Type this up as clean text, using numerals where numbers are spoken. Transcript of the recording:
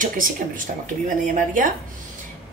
Que sí, que me iban a llamar ya.